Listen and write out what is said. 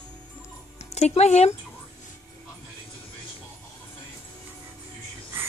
Take my hand.